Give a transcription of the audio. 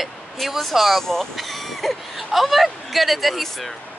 He was horrible. Oh my goodness, and he's